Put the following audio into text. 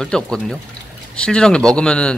절대 없거든요. 실지렁이를 먹으면은.